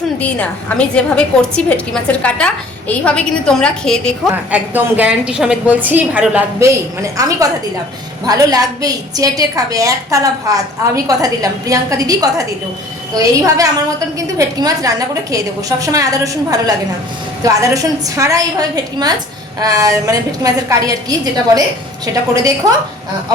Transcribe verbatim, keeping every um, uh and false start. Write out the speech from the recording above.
দিই না, আমি যেভাবে করছি ভেটকি মাছের কাটা এইভাবে কিন্তু তোমরা খেয়ে দেখো, একদম গ্যারান্টি সমেত বলছি ভালো লাগবেই। মানে আমি কথা দিলাম, ভালো লাগবেই, চেটে খাবে এক থালা ভাত, আমি কথা দিলাম, প্রিয়াঙ্কা দিদি কথা দিল। তো এইভাবে আমার মতন কিন্তু ভেটকি মাছ রান্না করে খেয়ে দেবো। সবসময় আদা রসুন ভালো লাগে না, তো আদা রসুন ছাড়া এইভাবে ভেটকি মাছ, মানে ভেটকি মাছের কারি আর কি যেটা বলে, সেটা করে দেখো।